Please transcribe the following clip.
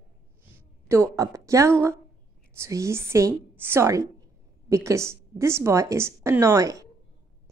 तो अब क्या हुआ? So he is saying sorry because this boy is annoyed.